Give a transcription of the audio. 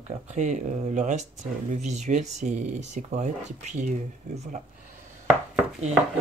Après, le reste, le visuel, c'est correct. Et puis voilà. Et